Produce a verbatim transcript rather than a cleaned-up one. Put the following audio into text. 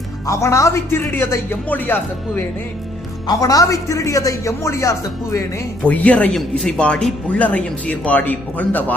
அவனாவி திருடியதை எம்மொழியார் செப்புவேனே, அவனாவி திருடியதை எம்மொழியார் செப்புவேனே. பொய்யரையும் இசைபாடி புல்லரையும் சீர்பாடி புகழ்ந்த.